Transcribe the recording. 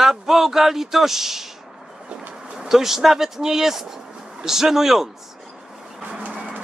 Na Boga litości. To już nawet nie jest żenujące.